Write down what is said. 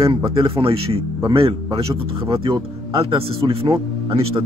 בטלפון האישי, במייל, ברשתות החברתיות, אל תהססו לפנות, אני אשתדל.